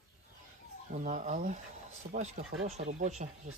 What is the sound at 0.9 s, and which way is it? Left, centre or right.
Speech, right.